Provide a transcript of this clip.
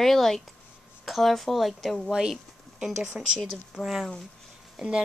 Very like colorful, like they're white in different shades of brown. And then